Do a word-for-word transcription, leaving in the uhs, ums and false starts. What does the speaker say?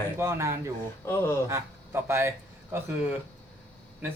ก็นานอยู่ เออ อ่ะ ต่อไปก็คือใน